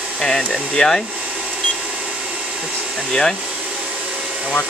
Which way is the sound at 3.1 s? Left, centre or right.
Centre.